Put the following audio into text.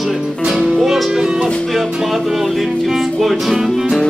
Кошкам хвосты обматывал липким скотчем.